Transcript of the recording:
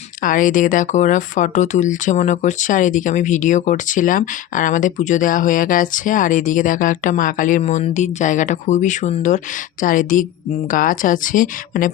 আর এদিকে দেখো ওরা ফটো তুলছে মনে করছে, আর এদিকে আমি ভিডিও করছিলাম। আর আমাদের পুজো দেওয়া হয়ে গেছে। আর এদিকে দেখো একটা মা কালীর মন্দির, জায়গাটা খুবই সুন্দর, চারিদিক গাছ আছে, মানে।